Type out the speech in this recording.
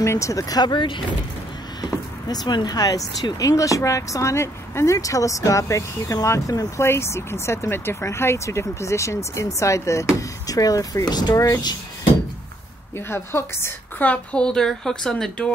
Into the cupboard. This one has two English racks on it, and they're telescopic. You can lock them in place. You can set them at different heights or different positions inside the trailer for your storage. You have hooks, crop holder, hooks on the door.